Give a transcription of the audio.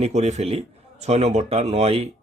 করে ফেলি। 6 নম্বরটা 9।